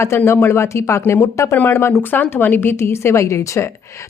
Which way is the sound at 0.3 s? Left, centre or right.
Left.